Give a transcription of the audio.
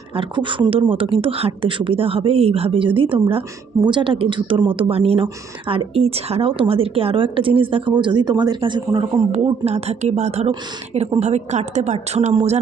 আর খুব সুন্দর মতো কিন্তু হাঁটতে সুবিধা হবে এইভাবে যদি তোমরা মোজাটাকে জুতোর মতো বানিয়ে নাও। আর এছাড়াও তোমাদেরকে আরও একটা জিনিস দেখাবো, যদি তোমাদের কাছে কোনো রকম বোর্ড না থাকে বা ধরো এরকমভাবে কাটতে পারছো না, মোজা।